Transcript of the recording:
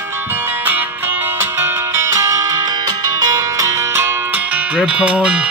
Rib cone.